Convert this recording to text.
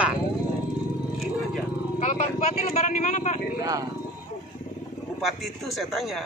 Itu aja. Kalau Pak Bupati Lebaran di mana, Pak? Nah, Bupati itu saya tanya.